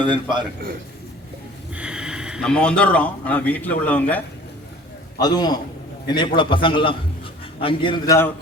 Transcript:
பாருங்க. நம்ம வந்துடுறோம், ஆனால் வீட்டில் உள்ளவங்க, அதுவும் என்னைய போல பசங்கள்லாம் அங்கிருந்து தான்.